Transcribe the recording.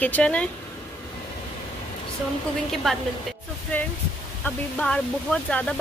Kitchen है। सो हम cooking के बाद मिलते हैं। सो फ्रेंड्स, अभी बाहर बहुत ज़्यादा।